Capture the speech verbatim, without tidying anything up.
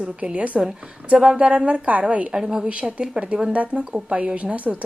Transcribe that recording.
सुरू केली असून जबाबदारांवर कारवाई आणि भविष्यातील प्रतिबंधात्मक उपाययोजना सुचवण्यात.